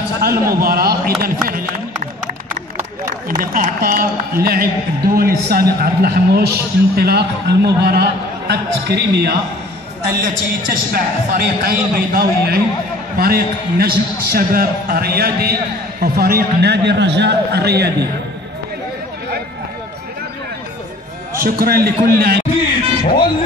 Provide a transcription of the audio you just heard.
المباراة. إذا فعلا أعطى اللاعب الدولي السابق عبد الله حموش انطلاق المباراة التكريمية التي تجمع فريقين بيضاويين، فريق نجم الشباب الرياضي وفريق نادي الرجاء الرياضي. شكرا لكل لاعب.